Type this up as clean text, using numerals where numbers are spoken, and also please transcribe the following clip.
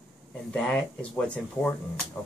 And that is what's important.